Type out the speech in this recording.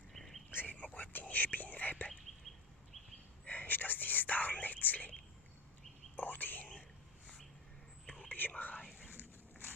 Sieht man gut deine Spinnwebe. Ist das dein Darmnetzli? Odin, du bist mal einer.